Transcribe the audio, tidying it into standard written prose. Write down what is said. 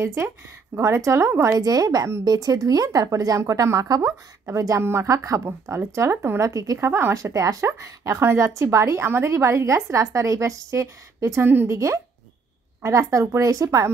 যে ঘরে চলো, ঘরে যেয়ে বেছে ধুয়ে তারপরে জাম কটা মাখাবো, তারপরে জাম মাখা খাবো। তাহলে চলো তোমরা কে কে খাবো আমার সাথে আসো। এখনও যাচ্ছি বাড়ি, আমাদেরই বাড়ির গাছ, রাস্তার এই পাশে পেছন দিকে রাস্তার উপরে এসে।